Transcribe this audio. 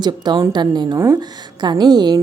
చెప్తూ ఉంటాను నేను. కానీ.